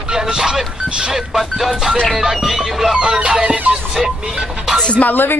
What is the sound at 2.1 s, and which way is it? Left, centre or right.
Speech, centre.